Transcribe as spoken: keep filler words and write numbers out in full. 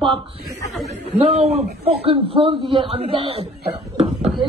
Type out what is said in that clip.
Box. No, I'm fucking front of you. I'm there.